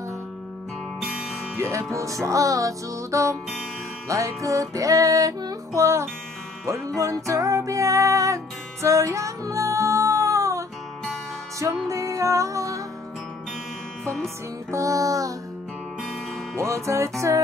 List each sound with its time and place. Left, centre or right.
1.6 s music: right
11.9 s music: right
14.7 s music: right
16.5 s music: right